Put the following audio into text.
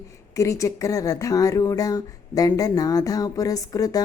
కిరిచక్ర రథారూఢ దండనాథ పురస్కృత.